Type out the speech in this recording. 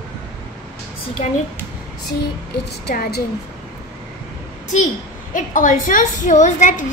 See, can you see it's charging? See, it also shows that.